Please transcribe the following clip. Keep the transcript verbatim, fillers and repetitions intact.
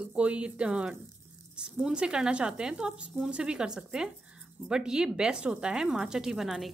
कोई स्पून से करना चाहते हैं तो आप स्पून से भी कर सकते हैं, बट ये बेस्ट होता है माचा टी बनाने।